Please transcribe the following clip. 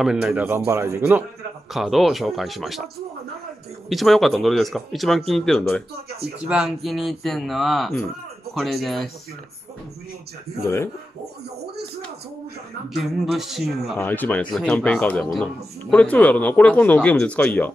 仮面ライダーガンバライジングのカードを紹介しました。一番良かったのどれですか？一番気に入ってるのどれ？一番気に入ってんのは、これです。どれ？玄武神話。あ、一番やつな。キャンペーンカードやもんな。これ強いやろな。これ今度ゲームで使いや。